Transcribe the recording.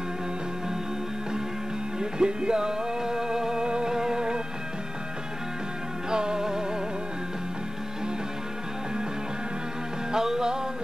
You can go on along.